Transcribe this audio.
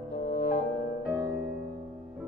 (no speech)